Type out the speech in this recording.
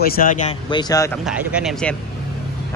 Quay sơ nha, quay sơ tổng thể cho các anh em xem.